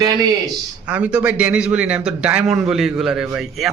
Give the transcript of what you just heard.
Danish. আমি তো ভাই ড্যানিশ বলি না, আমি তো ডায়মন্ড বলি এগুলা রে ভাই।